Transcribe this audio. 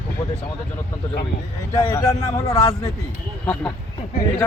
উপদেশ আমাদের জন্য অত্যন্ত জরুরি। এটার নাম হলো রাজনীতি। এটা।